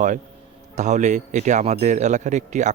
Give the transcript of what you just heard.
হয়, তাহলে এটি আমাদের এলাকার একটি।